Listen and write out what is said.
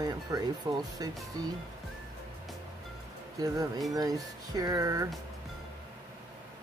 For a full 60. Give them a nice cure.